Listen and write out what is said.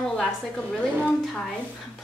It will last like a really long time.